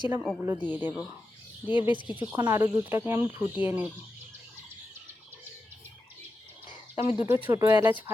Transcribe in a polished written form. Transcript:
ছিলাম ওগুলো দিয়ে দেব। দিয়ে বেশ কিছুক্ষণ আরও দুধটাকে আমি ফুটিয়ে নেব। আমি দুটো ছোটো এলাচ।